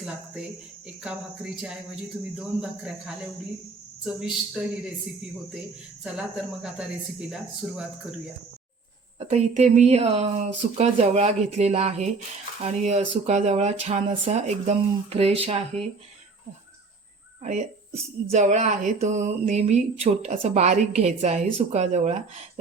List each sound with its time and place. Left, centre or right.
0.0 s speech: centre
2.3 s speech: centre
6.0 s speech: centre
9.1 s speech: right
17.4 s speech: right